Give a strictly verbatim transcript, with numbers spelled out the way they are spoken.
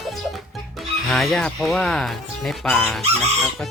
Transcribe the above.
หายากเพราะว่าในป่านะครับก็